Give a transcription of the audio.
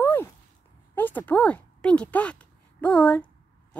Ball. Where's the ball? Bring it back. Ball.